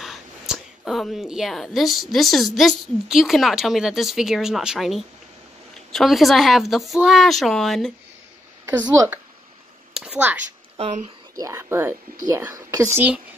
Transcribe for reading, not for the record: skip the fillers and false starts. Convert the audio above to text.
Yeah, this, you cannot tell me that this figure is not shiny. It's probably because I have the flash on. Because look, flash. Yeah, but yeah, because see,